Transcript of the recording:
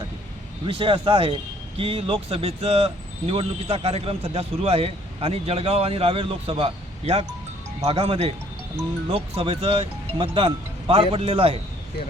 विषय असा आहे की लोकसभेचं निवडणुकीचा कार्यक्रम सध्या सुरू आहे आणि जळगाव आणि रावेर लोकसभा या भागामध्ये लोकसभेचं मतदान पार पडलेलं आहे.